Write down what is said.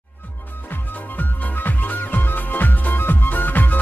(no speech)